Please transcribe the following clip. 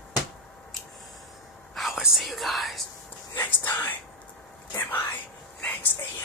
I will see you guys next time in my next.